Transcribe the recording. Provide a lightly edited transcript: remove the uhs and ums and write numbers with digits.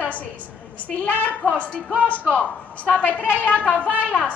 Στη Λάρκο, στην Κόσκο, στα πετρέλαια Καβάλας.